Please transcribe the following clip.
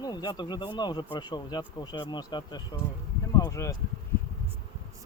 Ну, взяток вже давно вже пройшов, взятка вже, можна сказати, що нема вже.